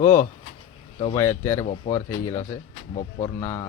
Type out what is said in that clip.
તો ભાઈ અત્યારે બપોર થઈ ગયેલો છે. બપોરના.